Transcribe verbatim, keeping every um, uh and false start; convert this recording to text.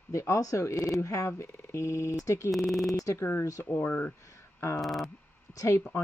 They also, if you have any sticky stickers or, uh, tape on